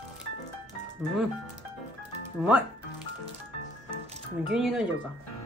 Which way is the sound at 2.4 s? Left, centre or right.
Centre.